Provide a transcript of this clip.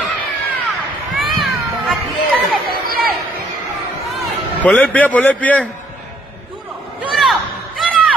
Ponle el pie, ponle el pie. Duro, duro, duro.